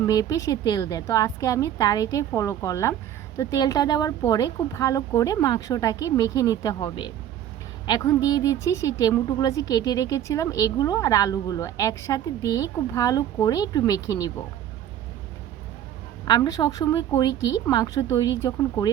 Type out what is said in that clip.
মেপে সে তেল দেয়। তো আজকে আমি তার এটাই ফলো করলাম। তো তেলটা দেওয়ার পরে খুব ভালো করে মাংসটাকে মেখে নিতে হবে। এখন দিয়ে দিচ্ছি সেই টমেটোগুলো যে কেটে রেখেছিলাম এগুলো আর আলুগুলো একসাথে দিয়ে খুব ভালো করে একটু মেখে নিব। আমরা সবসময় করি কি, মাংস তৈরি যখন করি।